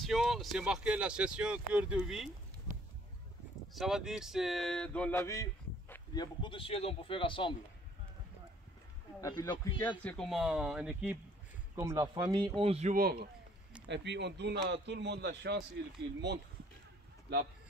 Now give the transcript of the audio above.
C'est marqué l'association Cœur de Vie. Ça veut dire que c'est dans la vie, il y a beaucoup de choses qu'on peut faire ensemble. Et puis le cricket, c'est comme une équipe, comme la famille, 11 joueurs. Et puis on donne à tout le monde la chance, il montre. La